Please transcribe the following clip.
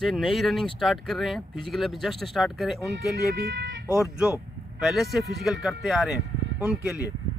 नई running start कर रहे हैं, फिजिकल अभी जस्ट स्टार्ट कर रहे हैं उनके लिए भी, और जो पहले से फिजिकल करते आ रहे हैं उनके लिए।